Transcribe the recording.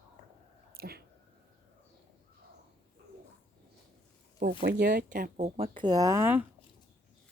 ปลูกไว้เยอะจ้ะปลูกมะเขือ